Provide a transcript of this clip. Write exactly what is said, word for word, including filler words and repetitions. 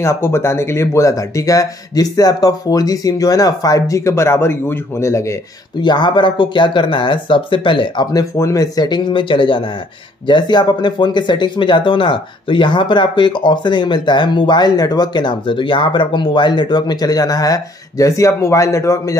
आपको बताने के लिए बोला था, ठीक है, जिससे आपका four G SIM जो है ना फाइव जी के बराबर यूज होने लगे। तो यहाँ पर आपको क्या करना है, सबसे पहले अपने फ़ोन में सेटिंग्स में चले जाना है। जैसे ही आप अपने फ़ोन के सेटिंग्स में जाते हो ना, तो यहाँ पर आपको एक ऑप्शन एक मिलता है मोबाइल नेटवर्क के नाम से। तो यहाँ पर आपको मोबाइल नेटवर्क में चले जाना है। जैसे ही आप मोबाइल नेटवर्क में